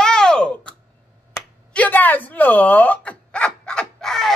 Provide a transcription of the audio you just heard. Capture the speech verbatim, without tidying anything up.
Look! You guys look.